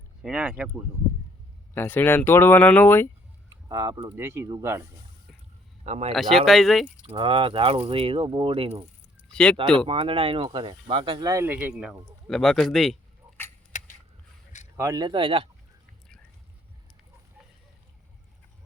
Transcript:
સીણા શેકું છું. આ સીણાને તોડવાના ન હોય? આ આપણો દેશી જુગાડ છે. આમાં આ શેકાઈ જાય? હા, ઝાડું જોઈએ તો બોરડીનું. શેક તો. પાંદડા એનો ખરે બાકસ લાવી લે, શેક નાખું. એટલે બાકસ દઈ. ખડ લેતો જા.